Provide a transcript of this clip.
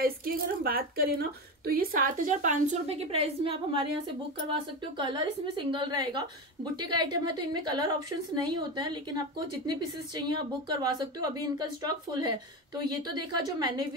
इसकी अगर हम बात करें ना तो ये 7500 रुपए के प्राइस में आप हमारे यहाँ से बुक करवा सकते हो। कलर इसमें सिंगल रहेगा, बुटीक आइटम है तो इनमें कलर ऑप्शंस नहीं होते हैं, लेकिन आपको जितने पीसेस चाहिए आप बुक करवा सकते हो। अभी इनका स्टॉक फुल है। तो ये तो देखा जो मैंने।